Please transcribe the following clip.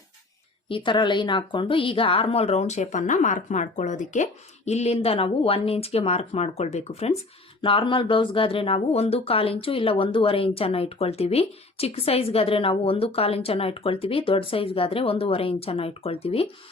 ಈ ಥರ ಲೈನ್ ಹಾಕ್ಕೊಂಡು ಈಗ ಆರ್ಮೋಲ್ ರೌಂಡ್ ಶೇಪನ್ನು ಮಾರ್ಕ್ ಮಾಡ್ಕೊಳ್ಳೋದಕ್ಕೆ ಇಲ್ಲಿಂದ ನಾವು 1 ಇಂಚ್ಗೆ ಮಾರ್ಕ್ ಮಾಡ್ಕೊಳ್ಬೇಕು ಫ್ರೆಂಡ್ಸ್. ನಾರ್ಮಲ್ ಬ್ಲೌಸ್ಗಾದರೆ ನಾವು 1.25 ಇಂಚು ಇಲ್ಲ 1.5 ಇಂಚನ್ನು ಇಟ್ಕೊಳ್ತೀವಿ. ಚಿಕ್ಕ ಸೈಜ್ಗಾದರೆ ನಾವು 1.25 ಇಂಚನ್ನು ಇಟ್ಕೊಳ್ತೀವಿ. ದೊಡ್ಡ ಸೈಜ್ಗಾದರೆ 1.5 ಇಂಚನ್ನು ಇಟ್ಕೊಳ್ತೀವಿ.